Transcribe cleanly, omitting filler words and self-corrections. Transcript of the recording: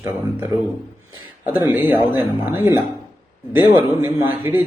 ಅದೃಷ್ಟವಂತರು, ಅದರಲ್ಲಿ ಯಾವುದೇ ಅನುಮಾನ ಇಲ್ಲ. ದೇವರು ನಿಮ್ಮ ಇಡೀ.